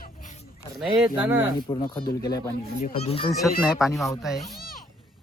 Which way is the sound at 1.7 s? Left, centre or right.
Centre.